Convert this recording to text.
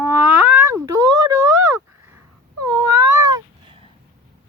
องดูดู โอ้ย